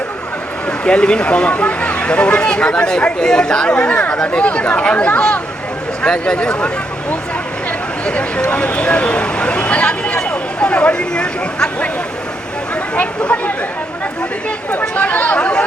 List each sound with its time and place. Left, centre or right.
0.9 s speech: centre
8.0 s speech: left
13.0 s speech: left
14.7 s speech: left